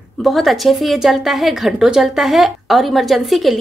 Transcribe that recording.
बहुत अच्छे से ये जलता है, घंटों जलता है और इमरजेंसी के लिए।